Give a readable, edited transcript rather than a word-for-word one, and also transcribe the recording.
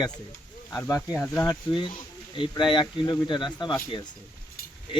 গেছে, আর বাকি হাজরাহাট টুয়ের এই প্রায় 1 কিলোমিটার রাস্তা বাকি আছে।